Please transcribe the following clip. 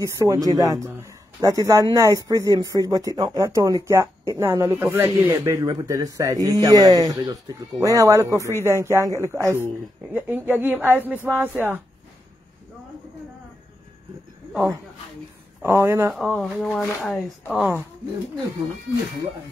Soji that. That is a nice prism fridge, but it not that only can it not no little like in your bedroom, I put it to the side. Yeah. When you have a little freezer and can get little ice. You give him ice, Miss Marcia? Oh. Oh, you know, oh, you want no ice. Oh.